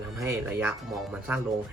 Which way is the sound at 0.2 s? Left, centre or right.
Centre.